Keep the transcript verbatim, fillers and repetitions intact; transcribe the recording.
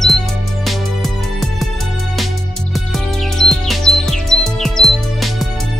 (no speech)